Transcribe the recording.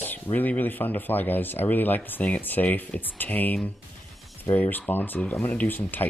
Really, really fun to fly, guys. I really like this thing. It's safe. It's tame. It's very responsive. I'm going to do some tight